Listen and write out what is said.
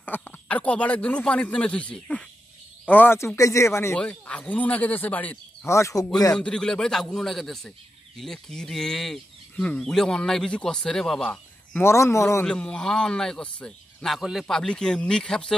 আর কবার একদিনও পানিত নেমে থুইছে। ও, চুপকাইছে পানি। ওই আগুনও নাগে দেছে বাড়িত। হ্যাঁ, ওই মন্ত্রীগুলার বাড়িত আগুনও নাগে দেছে। ইলে কি রে? উলে অন্যায় বিজি করছে রে বাবা। মরণ, মরণ। উলে মহা অন্যায় করছে। না করলে পাবলিক এমনি খেপছে।